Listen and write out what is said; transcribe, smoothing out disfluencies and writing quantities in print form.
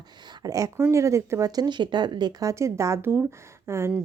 আর এখন যেটা দেখতে পাচ্ছেন সেটা লেখা আছে দাদুর।